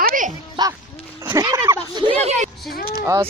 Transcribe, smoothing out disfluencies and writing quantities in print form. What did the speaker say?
Abi bak. Bak şuraya gel. Aa.